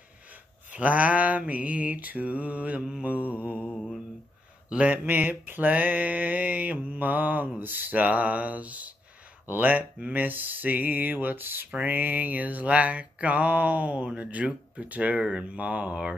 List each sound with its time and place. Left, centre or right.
0.7 s speech: right
3.0 s mantra: right
4.6 s speech: right
5.0 s mantra: right
14.0 s speech: right